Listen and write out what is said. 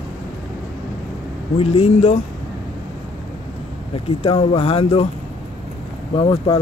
Muy lindo. Aquí estamos bajando. Vamos para